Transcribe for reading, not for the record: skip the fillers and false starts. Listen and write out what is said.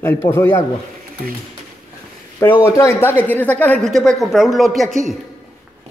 El pozo de agua. Sí. Pero otra ventaja que tiene esta casa es que usted puede comprar un lote aquí.